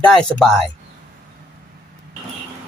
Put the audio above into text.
ได้สบาย